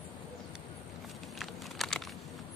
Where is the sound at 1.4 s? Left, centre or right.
Centre.